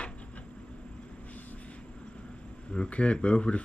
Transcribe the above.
Okay, both of the